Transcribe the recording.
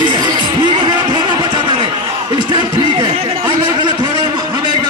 ठीक है, गलत होगा बचा देंगे, स्टेप ठीक है, अगर गलत होगा हम एकदम।